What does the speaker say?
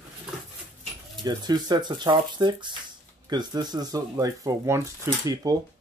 You get two sets of chopsticks, because this is like for 1 to 2 people.